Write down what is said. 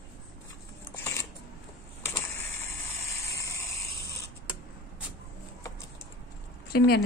Примерно.